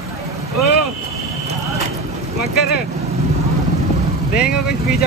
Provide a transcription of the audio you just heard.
ओ मगर देंगे कोई स्पीच।